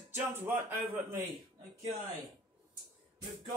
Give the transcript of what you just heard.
Jumped right over at me. Okay. We've got